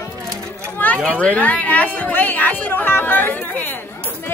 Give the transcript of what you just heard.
Y'all ready? All right, Ashley, wait, Ashley don't have hers in her hand.